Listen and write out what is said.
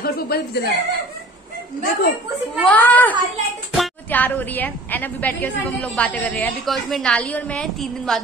और वो बल्ब जला, देखो वाह, तैयार हो रही है। एंड अभी बैठ के सिर्फ हम लोग बातें कर रहे हैं because Mrinali और मैं 3 दिन बाद।